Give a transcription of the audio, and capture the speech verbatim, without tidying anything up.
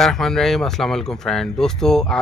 रहीम, अस्सलाम वालेकुम फ्रेंड। दोस्तों।